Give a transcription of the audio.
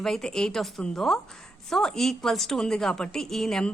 ఏవైతే 8 వస్తుందో, so equals to ఉంది కాబట్టి ఈ నెంబర్.